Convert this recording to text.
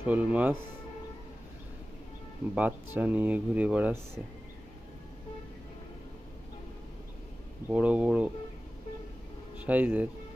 শোল মাছ বাচ্চা নিয়ে ঘুরে বেড়াচ্ছে, বড় বড় সাইজের।